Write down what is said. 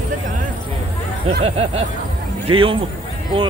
Ntshe yuav ua.